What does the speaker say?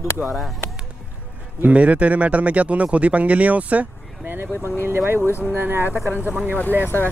तू क्यों आ रहा है? मेरे तेरे मैटर में क्या तूने खुद ही पंगे लिए उससे? मैंने कोई पंगे नहीं लिया भाई, वही समझाने आया था करण से पंगे मतलब ऐसा।